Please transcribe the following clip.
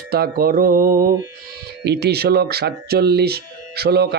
করো। ইতি শ্লোক 47। শ্লোক।